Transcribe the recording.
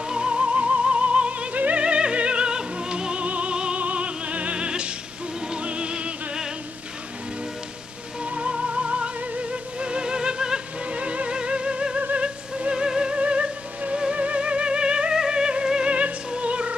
Kommt ihr Wonne Stunden, meinem Herzen.